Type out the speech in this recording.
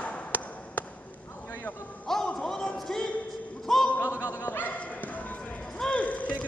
いいよいいよ。青上段突き。向こう。ガードガードガード。